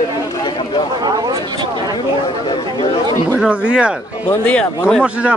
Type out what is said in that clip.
Buenos días. Buen día, Manuel. ¿Cómo se llama?